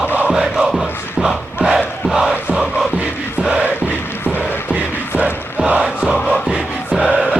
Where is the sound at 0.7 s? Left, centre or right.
Centre.